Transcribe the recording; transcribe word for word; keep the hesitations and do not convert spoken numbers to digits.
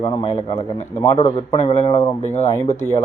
மயில காலக்கண்ணு. இந்த மாட்டோட விற்பனை விலை நிலவரம் அப்படிங்கிறது ஐம்பத்தி ஏழு.